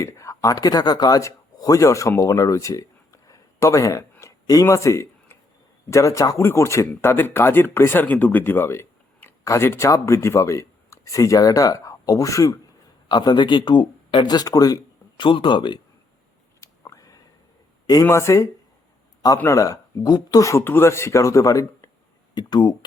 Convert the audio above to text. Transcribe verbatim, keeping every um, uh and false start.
আটকে থাকা কাজ হয়ে যাওয়ার সম্ভাবনা রয়েছে। তবে হ্যাঁ, এই মাসে যারা চাকুরি করছেন তাদের কাজের প্রেশার কিন্তু বৃদ্ধি পাবে, কাজের চাপ বৃদ্ধি পাবে। সেই জায়গাটা অবশ্যই আপনাদেরকে একটু অ্যাডজাস্ট করে চলতে হবে। এই মাসে আপনারা গুপ্ত শত্রুতার শিকার হতে পারেন, একটু।